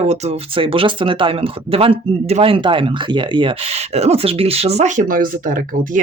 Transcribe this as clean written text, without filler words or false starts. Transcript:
От в цей божественний таймінг, divine timing є. Ну, це ж більше з західної езотерики. От є.